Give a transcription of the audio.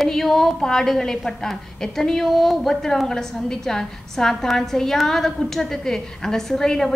எத்தனையோ பாடுகளை பட்டான், எத்தனையோ உபத்திரவங்களை சந்திச்சான். தான் செய்யாத குற்றத்துக்கு அங்க சிறையில.